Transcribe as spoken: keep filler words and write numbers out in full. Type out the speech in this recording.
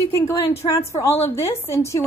You can go ahead and transfer all of this into